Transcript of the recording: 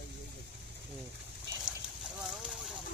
হুম।